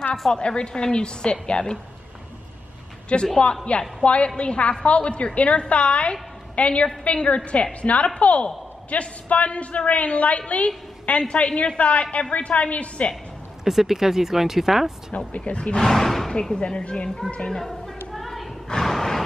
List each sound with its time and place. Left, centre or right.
0.3 s a woman's voice: left
3.1 s a woman's voice: left
13.7 s speech: centre
15.1 s a woman's voice: left
15.8 s speech: centre
16.3 s a woman's voice: left
18.1 s a sound: centre